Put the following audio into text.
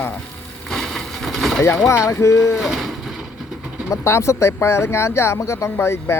แต่อย่างว่านะคือ มันตาม step ไปงานยากมันก็ต้องไปอีกแบบ